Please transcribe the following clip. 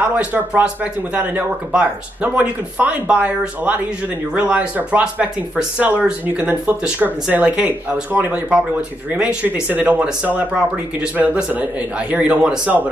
How do I start prospecting without a network of buyers? Number one, you can find buyers a lot easier than you realize. Start prospecting for sellers, and you can then flip the script and say like, hey, I was calling you about your property 123 Main Street. They said they don't want to sell that property. You can just be like, listen, I hear you don't want to sell, but